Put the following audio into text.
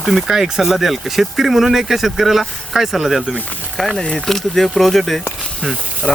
तुम्ही काय एक सल्ला द्याल का शेतकरी म्हणून, एका शेतकऱ्याला काय सल्ला द्याल तुम्ही? काय नाही, हे तुमचं जे प्रोजेक्ट आहे.